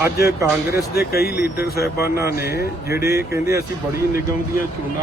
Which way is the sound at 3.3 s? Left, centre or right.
Centre.